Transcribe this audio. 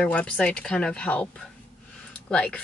Their website to kind of help like